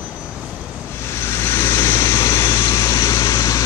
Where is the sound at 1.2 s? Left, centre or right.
Left.